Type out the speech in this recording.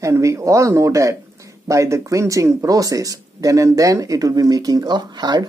And we all know that by the quenching process, then and then it will be making a hard